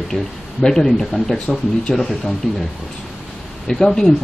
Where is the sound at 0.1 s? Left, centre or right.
Centre.